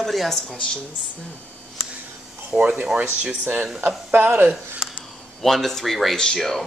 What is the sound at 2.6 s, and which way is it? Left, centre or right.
Speech, right.